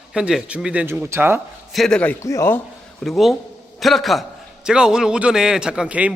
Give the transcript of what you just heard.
현재 준비된 중고차 3대가 있고요. 그리고 테라칸, 제가 오늘 오전에 잠깐 개인